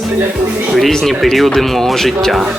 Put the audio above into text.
В різні періоди мого життя.